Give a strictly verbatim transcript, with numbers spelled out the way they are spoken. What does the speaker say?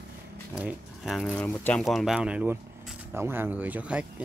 Đấy, hàng một trăm con bao này luôn. Đóng hàng gửi cho khách.